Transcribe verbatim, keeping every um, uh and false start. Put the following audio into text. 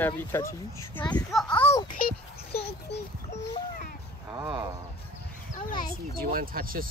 Have you touch you? Let's go. Oh, kitty. Ah. I see. Do you want to touch this?